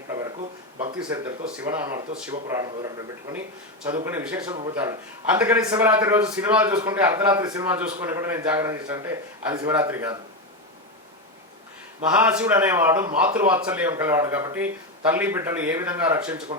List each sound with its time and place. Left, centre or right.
0.1 s a sound: centre
0.9 s a man's voice: centre
12.0 s a man's voice: centre